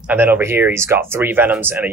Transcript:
And then over here, he's got 3 Venoms and a